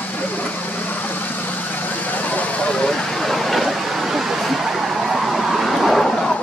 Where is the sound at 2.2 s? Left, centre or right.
Left.